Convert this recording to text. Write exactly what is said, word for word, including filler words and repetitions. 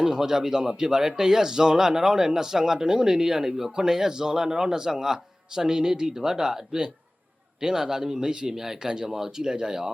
ညွှန်ဟောကြားပေးသွားမှာဖြစ်ပါတယ်။တရက်ဇွန်လနှစ်ထောင့်နှစ်ဆယ့်ငါးတနင်္ဂနွေနေ့ကနေပြီးတော့ကိုးရက်ဇွန်လနှစ်ထောင့်နှစ်ဆယ့်ငါးစနေနေ့ထိတပတ်တာအတွင်းတနင်္လာသားသမီးမိတ်ဆွေများရဲ့ကံကြမ္မာကိုကြည့်လိုက်ကြရအောင်။